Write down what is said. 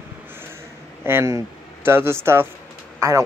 And the other stuff, I don't.